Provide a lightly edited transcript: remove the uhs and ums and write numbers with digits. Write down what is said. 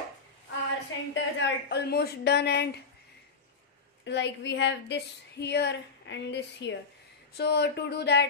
Our centers are almost done, and like we have this here and this here. So to do that,